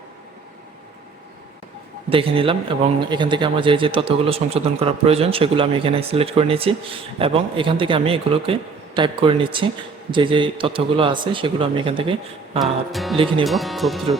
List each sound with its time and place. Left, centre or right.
2.0 s a man's voice: centre
12.6 s speech: centre
13.1 s a man's voice: centre
13.4 s speech: centre